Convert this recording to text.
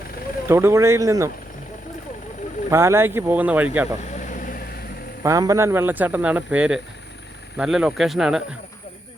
തൊടുപുഴയിൽ നിന്നും പാലായിക്ക് പോകുന്ന വഴിക്കാട്ടോ. പാമ്പനാൽ വെള്ളച്ചാട്ടം എന്നാണ് പേര്. നല്ല ലൊക്കേഷനാണ്.